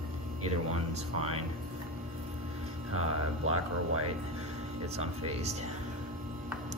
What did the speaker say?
Either one's fine. Black or white, it's unfazed.